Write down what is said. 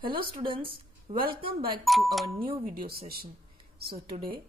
Hello students, welcome back to our new video session. So today